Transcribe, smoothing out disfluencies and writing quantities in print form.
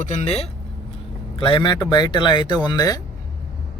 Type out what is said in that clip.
అవుతుంది. క్లైమేట్ బయట ఇలా అయితే ఉంది.